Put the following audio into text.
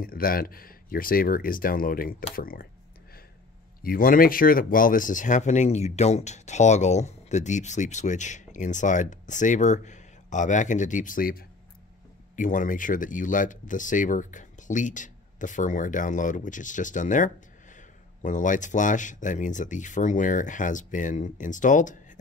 That your Saberr is downloading the firmware. You want to make sure that while this is happening, you don't toggle the deep sleep switch inside the Saberr back into deep sleep. You want to make sure that you let the Saberr complete the firmware download, which it's just done there. When the lights flash, that means that the firmware has been installed.